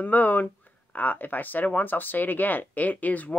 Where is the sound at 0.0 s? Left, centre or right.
Left.